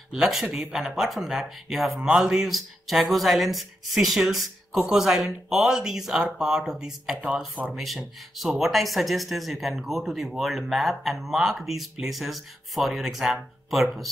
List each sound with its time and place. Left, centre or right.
0.1 s speech: centre
7.2 s speech: centre
7.7 s speech: centre